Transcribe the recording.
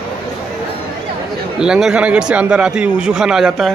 लंगर खाना गेट से अंदर आती ही वुजू खाना आ जाता है।